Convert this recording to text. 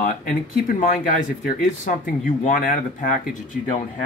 And keep in mind, guys, if there is something you want out of the package that you don't